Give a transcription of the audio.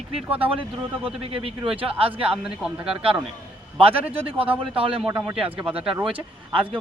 বিক্রির কথা বলি, দ্রুত গতিবেগে বিক্রি হয়েছে আজকে আমদানি কম থাকার কারণে। বাজারে যদি কথা বলি তাহলে মোটামুটি আজকে বাজারটা রয়েছে। আজকে।